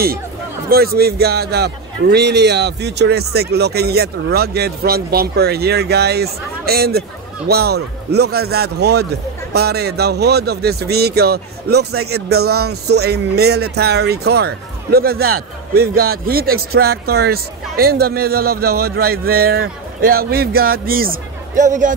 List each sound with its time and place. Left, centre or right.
0.7 s a man's voice: right